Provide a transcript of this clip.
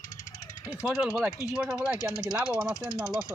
এই ফসল ফলা, কৃষি ফসল ফলা কি আপনি কি লাভবান আছেন না লস?